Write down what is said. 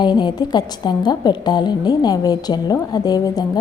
అయితే ఖచ్చితంగా పెట్టాలండి నైవేద్యంలో. అదేవిధంగా.